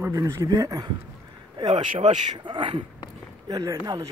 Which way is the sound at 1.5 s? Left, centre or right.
Right.